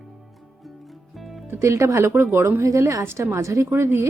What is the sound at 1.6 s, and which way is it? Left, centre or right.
A woman's voice, right.